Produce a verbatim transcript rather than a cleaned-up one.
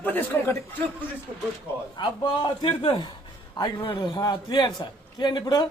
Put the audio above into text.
తీసుకో ఒకటి. చెప్పు తీసుకొని కొట్టుకోవాలి. అబ్బా, తిడుతూ ఆగిపోయాడు. ఆ, తీయండి సార్, తీయండి ఇప్పుడు.